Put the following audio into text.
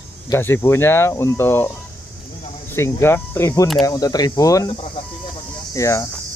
Gazebo-nya untuk singgah, tribun ya, untuk tribun. Ya.